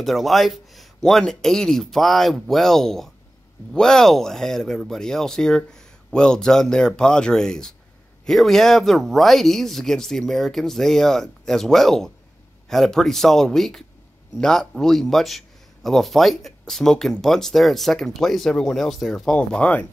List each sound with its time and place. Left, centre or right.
0.0 s speech: centre